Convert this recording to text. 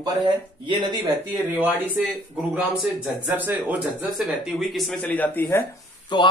ऊपर है। ये नदी बहती है रेवाड़ी से, गुरुग्राम से, झज्जर से, और झज्जर से बहती हुई किसमें चली जाती है? तो।